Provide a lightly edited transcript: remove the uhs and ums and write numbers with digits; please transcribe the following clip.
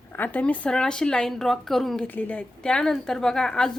आता मी सरळ अशी लाईन ड्रॉ करून घेतलेली आहे. त्यानंतर बघा, अजून.